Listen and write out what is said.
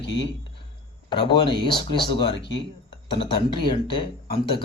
ప్రభు అయిన యేసుక్రీస్తు గారికి తన తండ్రి అంటే అంత.